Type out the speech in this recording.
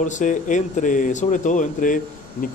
XIV, sobre todo entre